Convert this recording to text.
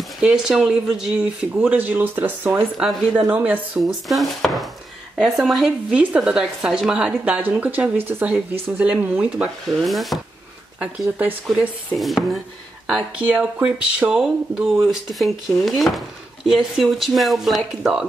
Este é um livro de figuras, de ilustrações, A Vida Não Me Assusta. Essa é uma revista da Dark Side, uma raridade. Eu nunca tinha visto essa revista, mas ela é muito bacana. Aqui já tá escurecendo, né? Aqui é o Creepshow, do Stephen King. E esse último é o Black Dog.